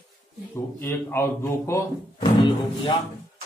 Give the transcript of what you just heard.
तो 1 और 2 को ये हो गया।